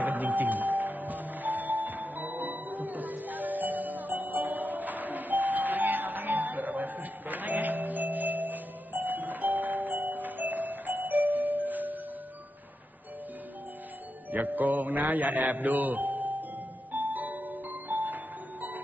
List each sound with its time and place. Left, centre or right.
0.0 s music: right
14.3 s mantra: right
16.9 s music: right